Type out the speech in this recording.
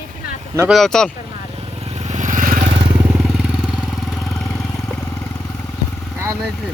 नको जाऊ, चाल. काय नाही.